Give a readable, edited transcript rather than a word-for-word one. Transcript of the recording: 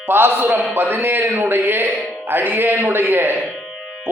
பாசுரம் 17 அடியேனுடைய.